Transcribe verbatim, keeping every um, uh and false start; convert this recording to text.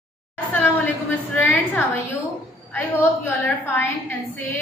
Assalamu alaikum students, how are you? I hope you all are fine and safe.